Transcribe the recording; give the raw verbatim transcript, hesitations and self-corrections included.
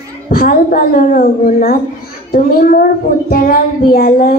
ভাল পালো ৰঘুনাথ, তুমি মোৰ পুতেৰাৰ বিয়ালৈ।